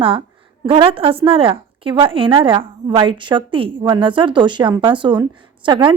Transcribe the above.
घरात असणाऱ्या किंवा येणाऱ्या वाईट शक्ती व नजरदोष यांपासून सगळ्यांची.